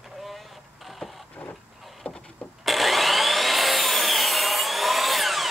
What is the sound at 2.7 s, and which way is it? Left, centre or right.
Sawing, centre.